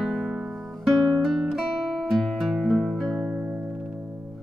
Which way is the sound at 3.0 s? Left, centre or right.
Centre.